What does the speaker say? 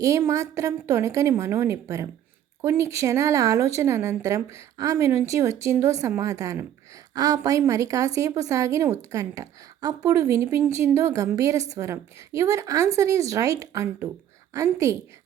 ఏమాత్రం తొణకని మనోనిబ్బరం. కొన్ని క్షణాల ఆలోచన అనంతరం ఆమె నుంచి వచ్చిందో సమాధానం. ఆపై మరి కాసేపు సాగిన ఉత్కంఠ. అప్పుడు వినిపించిందో గంభీర స్వరం, your answer is right అంటూ. అంతే.